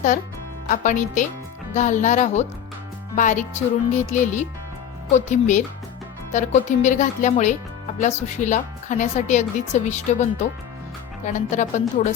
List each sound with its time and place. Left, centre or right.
0.7 s speech: left